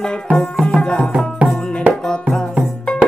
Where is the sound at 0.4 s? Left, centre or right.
Centre.